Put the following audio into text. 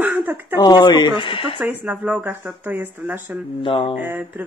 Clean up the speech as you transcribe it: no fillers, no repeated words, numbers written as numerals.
Tak jest po prostu. To, co jest na vlogach, to jest w naszym